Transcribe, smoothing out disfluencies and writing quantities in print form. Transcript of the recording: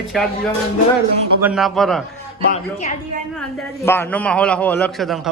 ચાર દિવસની અંદર હોય એટલે તમને ખબર ના પડે. બહારનો ચાર દીવાલનો અંદર જ. બહારનો માહોલ આખો અલગ છે, તમને.